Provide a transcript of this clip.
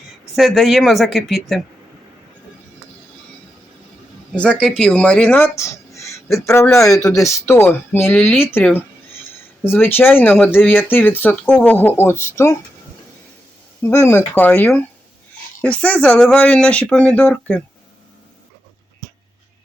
Все, даємо закипіти. Закипів маринад. Відправляю туди 100 мл звичайного 9% оцту. Вимикаю. І все заливаю наші помідорки.